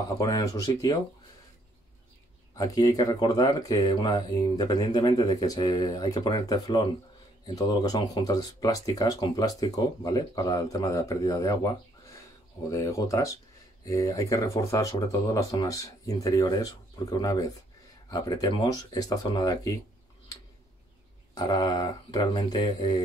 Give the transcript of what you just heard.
A poner en su sitio. Aquí hay que recordar que independientemente de que hay que poner teflón en todo lo que son juntas plásticas con plástico, ¿vale? Para el tema de la pérdida de agua o de gotas, hay que reforzar sobre todo las zonas interiores, porque una vez apretemos esta zona de aquí, hará realmente.